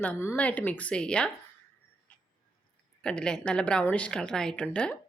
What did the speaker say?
നന്നായിട്ട് മിക്സ് ചെയ്യുക. കണ്ടില്ലേ, നല്ല ബ്രൗണിഷ് കളറായിട്ടുണ്ട്.